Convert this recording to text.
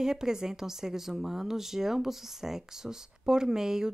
Representam seres humanos de ambos os sexos por meio.